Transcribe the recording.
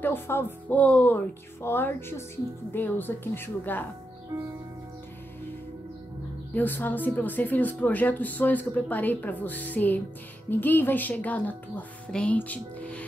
Teu favor. Que forte eu sinto Deus aqui neste lugar. Deus fala assim para você, filho, os projetos, os sonhos que eu preparei para você, ninguém vai chegar na tua frente.